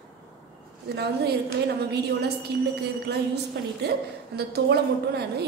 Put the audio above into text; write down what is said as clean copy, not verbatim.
இது நான் வந்து ஏற்கனவே நம்ம வீடியோவில் ஸ்கின்னுக்கு இதுக்கெல்லாம் யூஸ் பண்ணிவிட்டு அந்த தோலை மட்டும் நான்.